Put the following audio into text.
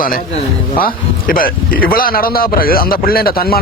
தானே? இப்ப இவ்வளவு நடந்தா பிறகு அந்த பிள்ளைன்ற தன்மான.